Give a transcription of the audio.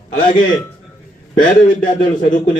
అలాగే పేద విద్యార్థులు చదువుకునే.